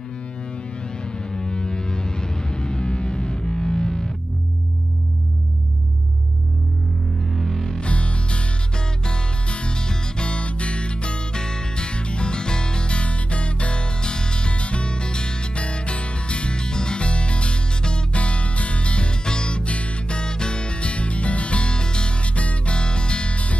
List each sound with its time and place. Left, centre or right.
1.0 s music: left
7.2 s music: centre
7.8 s music: left
11.3 s music: left
19.6 s music: left
22.8 s music: left